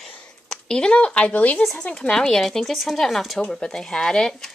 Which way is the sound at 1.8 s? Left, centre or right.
Left.